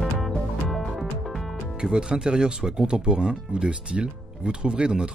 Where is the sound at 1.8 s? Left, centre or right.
Right.